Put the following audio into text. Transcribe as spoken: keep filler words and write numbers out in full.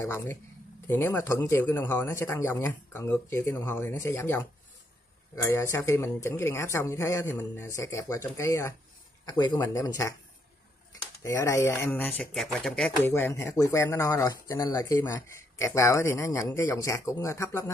Vòng đi. Thì nếu mà thuận chiều kim đồng hồ nó sẽ tăng dòng nha, còn ngược chiều kim đồng hồ thì nó sẽ giảm dòng. Rồi sau khi mình chỉnh cái điện áp xong như thế thì mình sẽ kẹp vào trong cái ắc quy của mình để mình sạc. Thì ở đây em sẽ kẹp vào trong cái ắc quy của em, thì ắc quy của em nó no rồi, cho nên là khi mà kẹp vào thì nó nhận cái dòng sạc cũng thấp lắm.